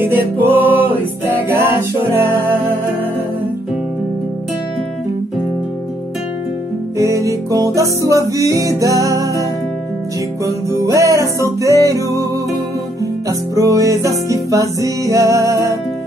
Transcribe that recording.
E depois pega a chorar. Ele conta a sua vida, de quando era solteiro, das proezas que fazia.